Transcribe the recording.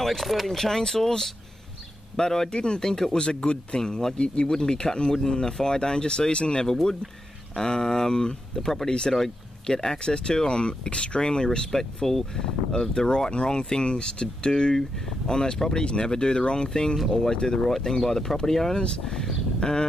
No expert in chainsaws, but I didn't think it was a good thing. Like, you wouldn't be cutting wood in the fire danger season, never would. The properties that I get access to, I'm extremely respectful of the right and wrong things to do on those properties. Never do the wrong thing, always do the right thing by the property owners.